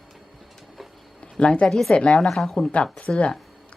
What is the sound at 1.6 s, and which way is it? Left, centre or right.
A woman's voice, centre.